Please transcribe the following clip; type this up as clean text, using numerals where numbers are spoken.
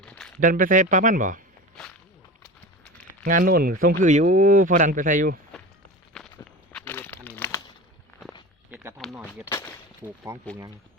ดันไปใส่ปลามันบ่ งานโน่นส่งคืออยู่ พอดันไปใส่อยู่ เฮ็ดอันนี้นะ เฮ็ดกระท่อมน้อย เฮ็ดปลูกของปลูกหยัง